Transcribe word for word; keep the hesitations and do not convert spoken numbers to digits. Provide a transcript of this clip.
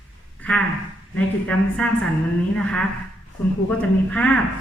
ค่ะ ในกิจกรรมสร้างสรรค์วันนี้นะคะ คุณครูก็จะมีภาพ